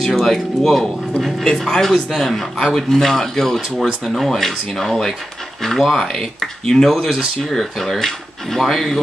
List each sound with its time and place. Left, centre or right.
0.0 s speech: centre